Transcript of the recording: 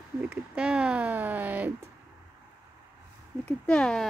Look at that. Look at that.